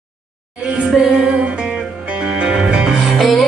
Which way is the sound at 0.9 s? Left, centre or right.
Centre.